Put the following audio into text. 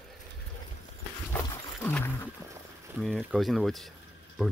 Yeah, it goes in the woods.